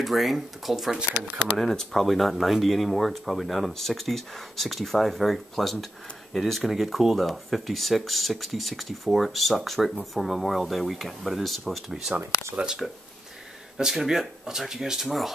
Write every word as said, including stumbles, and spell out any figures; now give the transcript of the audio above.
Rain. The cold front's kind of coming in. It's probably not ninety anymore. It's probably down in the sixties. sixty-five, very pleasant. It is gonna get cool though. fifty-six, sixty, sixty-four. It sucks right before Memorial Day weekend, but it is supposed to be sunny, so that's good. That's gonna be it. I'll talk to you guys tomorrow.